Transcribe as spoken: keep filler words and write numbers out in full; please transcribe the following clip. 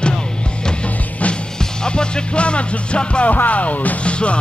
I put your Clement to Tempo House.